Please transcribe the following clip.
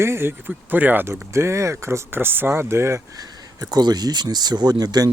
Де порядок, де краса, де екологічність? Сьогодні день.